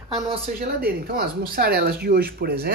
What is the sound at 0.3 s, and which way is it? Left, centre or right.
A man's voice, right.